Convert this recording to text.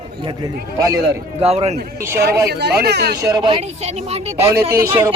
घेतलेली. पालेदारी. गावरानी. 300 रुपये, 275 रुपये, 275 रुपये.